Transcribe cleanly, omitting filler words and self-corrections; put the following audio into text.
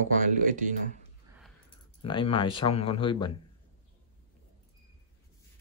Qua cái lưỡi tí nó nãy mài xong còn hơi bẩn.